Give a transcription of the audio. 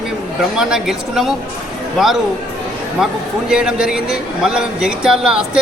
మేము బ్రహ్మాండంగా గెలుచుకున్నాము. వారు మాకు ఫోన్ చేయడం జరిగింది. మళ్ళీ మేము జగిత్యాల వస్తే.